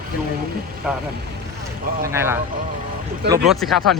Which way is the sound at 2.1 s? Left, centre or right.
Centre.